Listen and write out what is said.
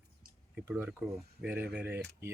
ఇప్పటి వరకు వేరే వేరే.